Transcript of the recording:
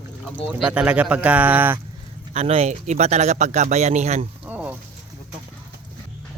Iba talaga pagka ano eh, iba talaga pagka bayanihan. Oo.